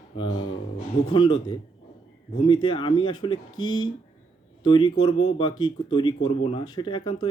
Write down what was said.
ভূখণ্ডতে, ভূমিতে আমি আসলে কি তৈরি করব বা কি তৈরি করব না, সেটা একান্ত।